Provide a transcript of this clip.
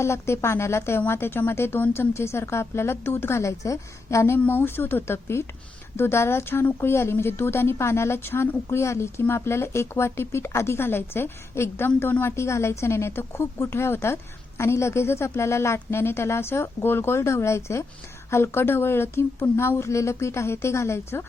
लागते पाण्याला, तेव्हा त्याच्यामध्ये 2 चमचेसारखं आपल्याला दूध घालायचं आहे. याने मऊसूत होतं पीठ. दुधाला छान उकळी आली, म्हणजे दूध आणि पाण्याला छान उकळी आली की मग आपल्याला 1 वाटी पीठ आधी घालायचं आहे. एकदम 2 वाटी घालायचं नाही, नाही तर खूप गुठळ्या होतात. आणि लगेचच आपल्याला लाटण्याने त्याला असं गोल गोल ढवळायचं आहे. हलकं ढवळलं की पुन्हा उरलेलं पीठ आहे ते घालायचं.